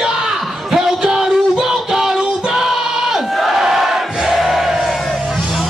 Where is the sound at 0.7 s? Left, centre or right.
Centre.